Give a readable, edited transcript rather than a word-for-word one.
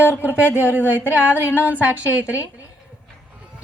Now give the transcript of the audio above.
ದೇವ್ರ ಕೃಪೆ, ದೇವ್ರ ಇದು ಐತ್ರಿ. ಆದ್ರೆ ಇನ್ನೂ ಒಂದು ಸಾಕ್ಷಿ ಐತ್ರಿ.